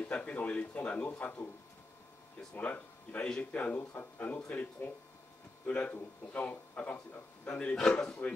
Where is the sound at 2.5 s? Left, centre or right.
Left.